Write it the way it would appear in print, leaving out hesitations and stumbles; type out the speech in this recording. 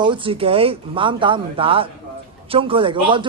好自己，唔啱打唔打，中距離嘅 one two。